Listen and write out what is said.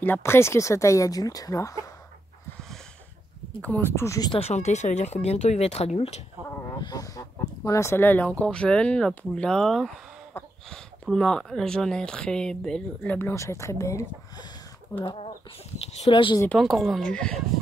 Il a presque sa taille adulte, là. Il commence tout juste à chanter, ça veut dire que bientôt il va être adulte. Voilà, celle-là, elle est encore jeune, la poule là. La jaune est très belle, la blanche est très belle. Voilà. Ceux-là, je les ai pas encore vendus.